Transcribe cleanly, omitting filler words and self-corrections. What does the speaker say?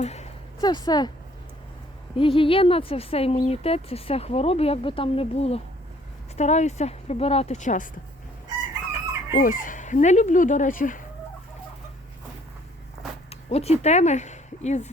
Це все гігієна, це все імунітет, це все хвороби, як би там не було. Стараюся прибирати часто. Ось. Не люблю, до речі, оці теми із.